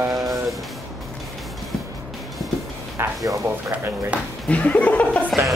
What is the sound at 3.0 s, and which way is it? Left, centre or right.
Speech, right.